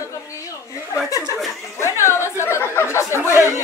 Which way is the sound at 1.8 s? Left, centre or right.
Left.